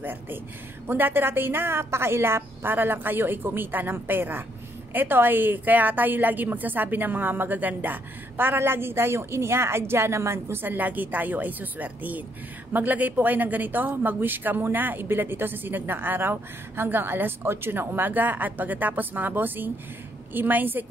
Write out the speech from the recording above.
Swerte. Kung dati-dati napakailap para lang kayo ay kumita ng pera. Ito ay kaya tayo lagi magsasabi ng mga magaganda para lagi tayong iniaadya naman kung saan lagi tayo ay suswertihin. Maglagay po kayo ng ganito, mag-wish ka muna, ibilad ito sa sinag ng araw hanggang alas 8 ng umaga at pagkatapos mga bossing, i-mindset.